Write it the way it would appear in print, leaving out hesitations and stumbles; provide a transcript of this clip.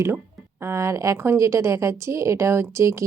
আর এখন যেটা দেখাচ্ছি এটা হচ্ছে কি।